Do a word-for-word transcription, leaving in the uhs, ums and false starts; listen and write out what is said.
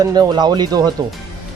લાવો લીધો હતો.